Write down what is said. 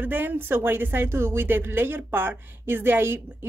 Them. So what I decided to do with the layer part is that I